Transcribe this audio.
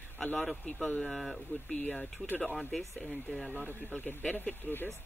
A lot of people would be tutored on this, and a lot of people can benefit through this.